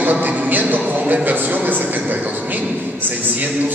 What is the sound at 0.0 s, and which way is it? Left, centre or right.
A man's voice, right.